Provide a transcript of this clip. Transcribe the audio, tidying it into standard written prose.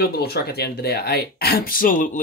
Good little truck at the end of the day. I absolutely